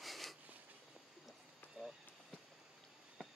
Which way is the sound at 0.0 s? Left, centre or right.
Centre.